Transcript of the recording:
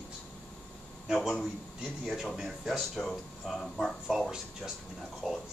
Now, when we did the Agile Manifesto, Martin Fowler suggested we not call it